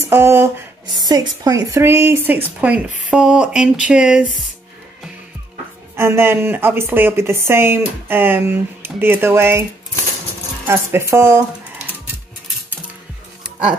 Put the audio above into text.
Or 6.3, 6.4 inches. And then obviously it'll be the same the other way as before. At